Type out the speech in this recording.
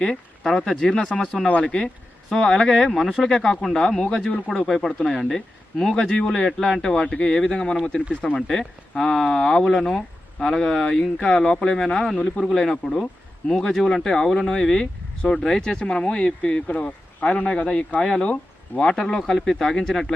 తర్వాత జీర్ణ సమస్య ఉన్న వాళ్ళకి, సో అలాగే మనుషులకే కాకుండా మూగజీవులు కూడా ఉపయోగపడుతున్నాయండి. మూగజీవులు ఎట్లా అంటే వాటికి ఏ విధంగా మనము తినిపిస్తామంటే ఆవులను, అలాగా ఇంకా లోపల ఏమైనా నులి పురుగులైనప్పుడు మూగజీవులు అంటే ఆవులను ఇవి సో డ్రై చేసి మనము ఇక్కడ కాయలు ఉన్నాయి కదా, ఈ కాయలు వాటర్లో కలిపి తాగించినట్లయితే.